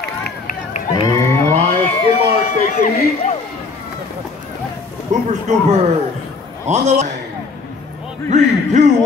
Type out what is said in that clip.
And Elias Skidmark takes the heat. Hooper Scoopers on the line. 3, 2,